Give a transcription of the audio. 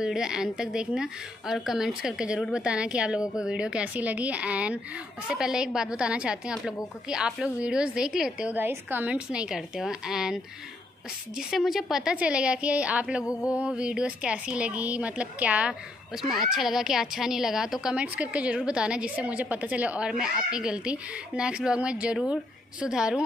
Video and तक देखना और कमेंट्स करके ज़रूर बताना कि आप लोगों को वीडियो कैसी लगी। एंड उससे पहले एक बात बताना चाहती हूँ आप लोगों को कि आप लोग वीडियोस देख लेते हो गाइस, कमेंट्स नहीं करते हो। एंड जिससे मुझे पता चलेगा कि आप लोगों को वीडियोस कैसी लगी, मतलब क्या उसमें अच्छा लगा क्या अच्छा नहीं लगा, तो कमेंट्स करके ज़रूर बताना जिससे मुझे पता चले और मैं अपनी गलती नेक्स्ट ब्लॉग में ज़रूर सुधारूँ।